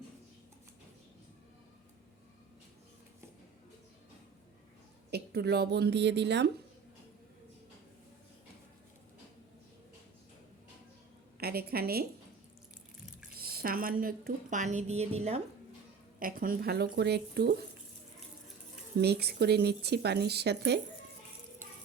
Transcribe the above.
একটু লবণ দিয়ে দিলাম। আর এখানে সামান্য একটু পানি দিয়ে দিলাম। এখন ভালো করে একটু মিক্স করে নিচ্ছি পানির সাথে।